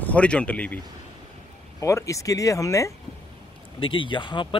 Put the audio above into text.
Horizontally भी। और इसके लिए हमने देखिए यहाँ पर